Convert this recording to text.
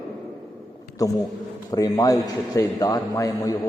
Тому, приймаючи цей дар, маємо його.